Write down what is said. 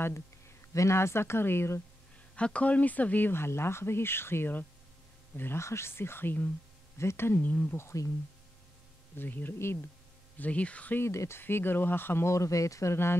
ונעשה קריר, הכל מסביב הלך והשחיר, ורחש שיחים ותנים בוכים. זה הרעיד, זה הפחיד את פיגארו החמור ואת פרננדו.